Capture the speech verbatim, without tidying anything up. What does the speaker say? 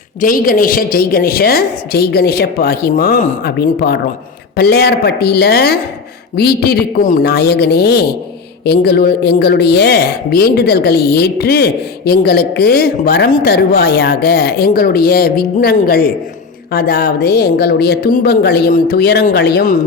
ஜெய் கணேஷ ஜெய் கணேஷ ஜெய் கணேஷ பாகிமாம் அப்படின்னு பாடுறோம். பிள்ளையார்பட்டியில் வீற்றிருக்கும் நாயகனே, எங்களு எங்களுடைய வேண்டுதல்களை ஏற்று எங்களுக்கு வரம் தருவாயாக. எங்களுடைய விக்னங்கள், அதாவது எங்களுடைய துன்பங்களையும் துயரங்களையும்.